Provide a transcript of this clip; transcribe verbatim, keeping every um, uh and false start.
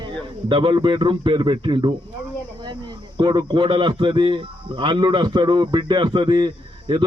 Double bedroom పేరు పెట్టిండు. Code కోడలు వస్తుంది, అల్లుడు వస్తాడు, బిడ్డ వస్తుంది. ఏదో.